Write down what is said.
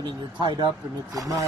And you're tied up and it's a mess.